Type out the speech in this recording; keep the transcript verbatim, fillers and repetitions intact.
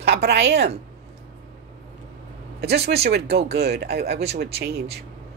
But I am. I just wish it would go good. I, I wish it would change.